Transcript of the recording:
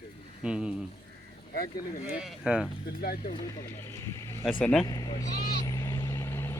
हम्म, हम्म, हम्म. काय केलं की नाही? हां. पिल्लं आहे तेवढं बघणार. असं ना.